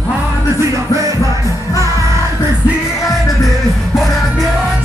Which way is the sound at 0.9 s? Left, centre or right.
Right.